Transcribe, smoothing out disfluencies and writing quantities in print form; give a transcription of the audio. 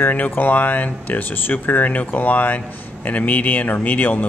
Nuchal line, there's a superior nuchal line, and a median or medial